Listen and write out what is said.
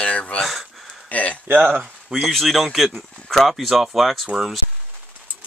There, but yeah. Yeah, we usually don't get crappies off waxworms.